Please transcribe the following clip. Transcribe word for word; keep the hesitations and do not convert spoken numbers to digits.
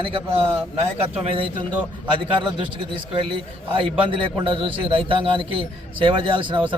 స్థానిక నాయకత్వం ఏదైతుందో అధికారుల దృష్టికి తీసుకువెళ్ళి ఆ ఇబ్బంది లేకుండా చూసి రైతాంగానికి సేవ చేయాల్సిన అవసరం.